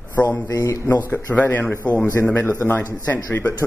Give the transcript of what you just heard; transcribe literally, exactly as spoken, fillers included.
From the Northcote Trevelyan reforms in the middle of the nineteenth century, but took